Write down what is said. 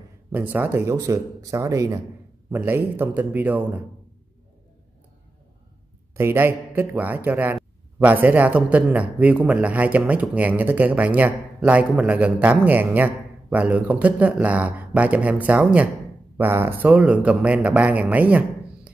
Mình xóa từ dấu sượt, xóa đi nè. Mình lấy thông tin video nè. Thì đây kết quả cho ra và sẽ ra thông tin nè, view của mình là 200 mấy chục ngàn nha tất cả các bạn nha. Like của mình là gần 8 ngàn nha. Và lượng không thích là 326 nha. Và số lượng comment là 3 ngàn mấy nha.